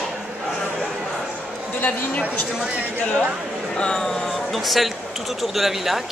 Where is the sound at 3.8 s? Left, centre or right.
Centre.